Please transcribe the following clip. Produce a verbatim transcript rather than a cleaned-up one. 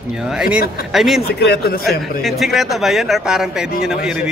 Nyo? I mean, I mean, Sikreto na siyempre yun. Sikreto ba yun? Or parang pwede nyo naman i-reveal?